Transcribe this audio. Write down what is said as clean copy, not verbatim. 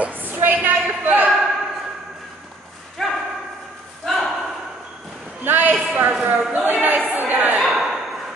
Straighten out your foot. Jump. Jump. Nice, Barbara. Really nicely done.